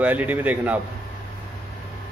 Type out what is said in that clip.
LED भी देखना आप।